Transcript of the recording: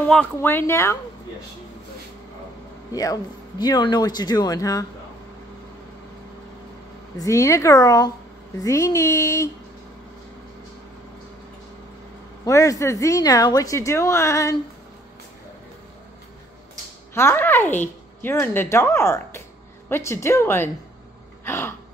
Walk away now? Yeah, she like, I don't know. Yeah, you don't know what you're doing, huh? No. Xena girl. Xenie. Where's the Xena? What you doing? Hi. You're in the dark. What you doing?